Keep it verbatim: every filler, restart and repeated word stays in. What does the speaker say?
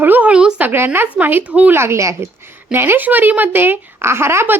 हळूहळू सगळ्यांनाच माहीत होऊ लागले आहेत. ज्ञानेश्वरीमध्ये आहाराबद्दल.